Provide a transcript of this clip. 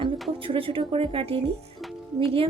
আমি খুব ছোটো ছোটো করে কাটিনি, মিডিয়াম।